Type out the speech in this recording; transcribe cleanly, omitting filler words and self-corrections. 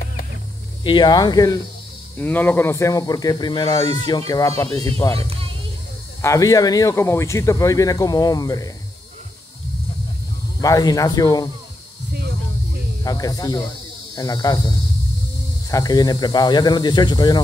Y a Ángel no lo conocemos porque es primera edición que va a participar. Había venido como bichito, pero hoy viene como hombre. ¿Va al gimnasio? Sí, sí. Ah, que sí, va. En la casa. O sea, que viene preparado. Ya tiene los 18, todavía no.